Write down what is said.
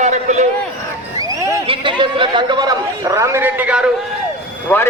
కీర్తిశేషుల గంగవరం రామిరెడ్డి గారు వారి.